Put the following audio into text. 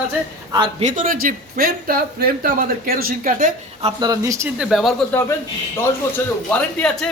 আছে। আর ভেতরের যে ফ্রেমটা আমাদের কেরোসিন কাঠে, আপনারা নিশ্চিন্তে ব্যবহার করতে পারবেন। 10 বছরের ওয়ারেন্টি আছে।